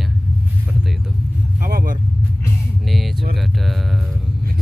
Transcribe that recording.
Seperti itu. Apa, Bor? Ini juga ada.